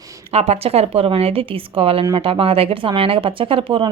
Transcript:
ఆ పచ్చకర్పూరం అనేది తీసుకోవాలన్నమాట. మా దగ్గర సమయానికి పచ్చకర్పూరం.